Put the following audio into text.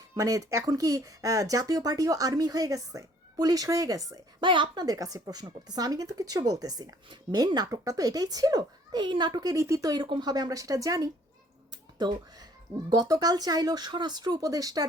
মানে এখন কি জাতীয় পার্টিও আর্মি হয়ে গেছে, পুলিশ হয়ে গেছে? ভাই আপনাদের কাছে প্রশ্ন করতেছে, আমি কিন্তু কিচ্ছু বলতেছি না। মেন নাটকটা তো এটাই ছিল, তো এই নাটকের রীতি তো এরকম হবে, আমরা সেটা জানি। তো গতকাল চাইলো স্বরাষ্ট্র উপদেষ্টার।